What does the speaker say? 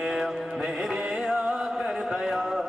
मेरे आकर दया।